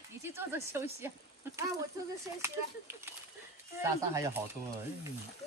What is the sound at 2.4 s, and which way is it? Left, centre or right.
Speech, centre.